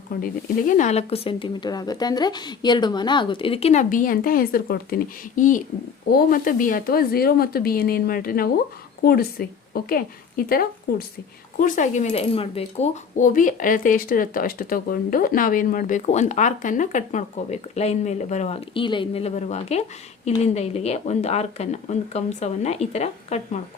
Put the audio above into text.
ಮಾಡ್ಕೊಂಡಿದ್ದೀನಿ. ಇಲ್ಲಿಗೆ 4 ಸೆಂಟಿಮೀಟರ್ ಆಗುತ್ತೆ, ಅಂದರೆ 2 ಮಾನ ಆಗುತ್ತೆ. ಇದಕ್ಕೆ ನಾ ಬಿ ಅಂತ ಹೆಸರು ಕೊಡ್ತೀನಿ. ಈ ಓ ಮತ್ತು ಬಿ ಅಥವಾ 0 ಮತ್ತು ಬಿ ಏನು ಮಾಡಿರಿ, ನಾವು ಕೂಡಿಸಿ. ಓಕೆ, ಈ ಥರ ಕೂಡಿಸಿ. ಕೂಡ್ಸಾಗಿ ಮೇಲೆ ಏನು ಮಾಡಬೇಕು? OB ಅಳತೆ ಎಷ್ಟಿರುತ್ತೋ ಅಷ್ಟು ತಗೊಂಡು ನಾವೇನು ಮಾಡಬೇಕು? ಒಂದು ಆರ್ಕನ್ನು ಕಟ್ ಮಾಡ್ಕೋಬೇಕು. ಲೈನ್ ಮೇಲೆ ಬರುವಾಗ, ಈ ಲೈನ್ ಮೇಲೆ ಬರುವಾಗೆ ಇಲ್ಲಿಂದ ಇಲ್ಲಿಗೆ ಒಂದು ಆರ್ಕನ್ನು, ಒಂದು ಕಂಸವನ್ನು ಈ ಥರ ಕಟ್ ಮಾಡ್ಕೋ.